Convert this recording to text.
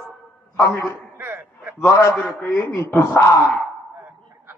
স্বামী জড়ায় ধরে কই, একটু চা।